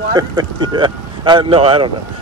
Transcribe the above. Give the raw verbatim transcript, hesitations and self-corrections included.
Yeah. Uh, no, I don't know.